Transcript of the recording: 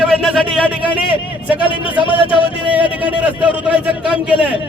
वेधण्यासाठी या ठिकाणी सकल हिंदू समाजाच्या वतीने या ठिकाणी रस्त्यावर उतरायचं काम केलंय.